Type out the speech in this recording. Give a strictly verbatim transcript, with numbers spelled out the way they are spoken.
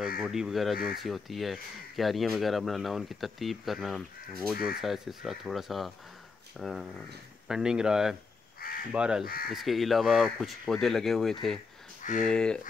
गोडी वगैरह जो सी होती है, क्यारियाँ वगैरह बनाना, उनकी तरतीब करना, वो जो सा सिलसिला थोड़ा सा पेंडिंग रहा है। बहरहाल इसके अलावा कुछ पौधे लगे हुए थे, ये।